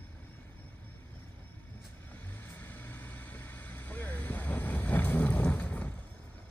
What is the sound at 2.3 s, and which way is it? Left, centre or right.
Vehicle, left.